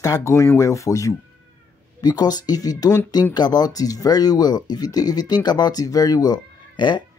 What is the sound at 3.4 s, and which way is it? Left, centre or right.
Speech, left.